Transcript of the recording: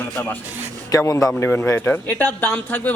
না তার বাসায়। কেমন দাম নেবেন ভাই এটার? এটার দাম থাকবে।